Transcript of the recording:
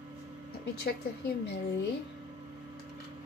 Let me check the humidity.